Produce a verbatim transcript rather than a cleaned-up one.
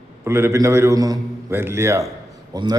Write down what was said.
പിള്ളേർ പിന്നെ വരുമെന്ന് വരില്ല. ഒന്ന്.